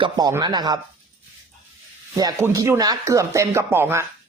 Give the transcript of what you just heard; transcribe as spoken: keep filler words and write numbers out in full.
กระป๋องนั้นนะครับ เนี่ยคุณคิดดูนะ เกือบเต็มกระป๋องอะ